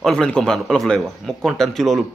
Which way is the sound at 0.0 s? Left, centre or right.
Centre.